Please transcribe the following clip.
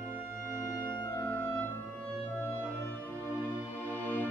(no speech)